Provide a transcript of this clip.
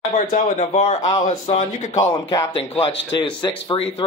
Bartell with Navar Alhassan. You could call him Captain Clutch too. 6 free throws.